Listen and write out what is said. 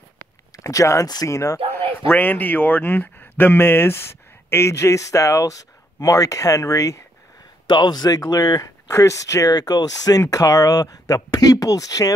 John Cena, Randy Orton, The Miz, AJ Styles, Mark Henry, Dolph Ziggler, Chris Jericho, Sin Cara, the People's Champ.